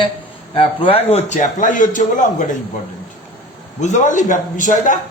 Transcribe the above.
প্রয়োগ হচ্ছে, অ্যাপ্লাই হচ্ছে বলে অঙ্কটা ইম্পর্টেন্ট। বুঝতে পারলি বিষয়টা?